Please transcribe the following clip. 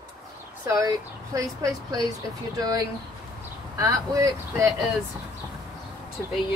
So please, please, please, if you're doing artwork that is to be